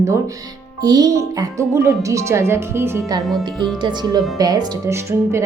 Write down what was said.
এই এতগুলো ডিশ যা যা খেয়েছি তার মধ্যে এইটা ছিল বেস্ট। এটা শ্রিম্পের।